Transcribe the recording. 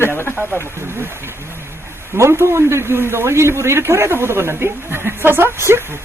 몸통 흔들기 운동을 일부러 이렇게 하려도 못 하겠는데? 서서? 씩?